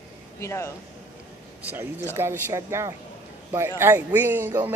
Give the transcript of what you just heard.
You know. So you just got to shut down. But hey, we ain't gonna.